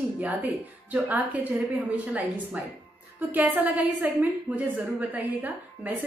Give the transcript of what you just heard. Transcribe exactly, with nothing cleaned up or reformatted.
यादें जो आपके चेहरे पे हमेशा लाएगी स्माइल। तो कैसा लगा ये सेगमेंट मुझे जरूर बताइएगा। मैसेज।